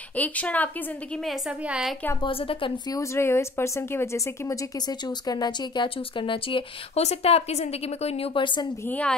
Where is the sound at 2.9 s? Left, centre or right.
Left.